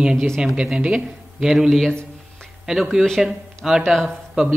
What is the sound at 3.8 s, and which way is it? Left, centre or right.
Speech, centre.